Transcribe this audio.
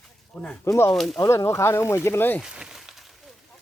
คุณน่ะ เพิ่นบ่เอาเลือดขาวๆเนี่ยเอามวยเก็บไปเลย